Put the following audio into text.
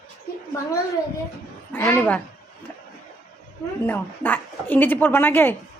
বাংলা। বাংলা নিবা? নাও না, ইংরেজি পড়বা না আগে?